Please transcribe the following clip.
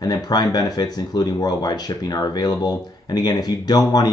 And then Prime benefits, including worldwide shipping, are available. And again, if you don't want to